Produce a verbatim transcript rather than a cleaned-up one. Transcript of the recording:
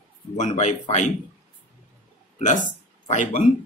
one by five plus five one.